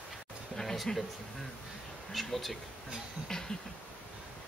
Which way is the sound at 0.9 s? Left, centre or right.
Centre.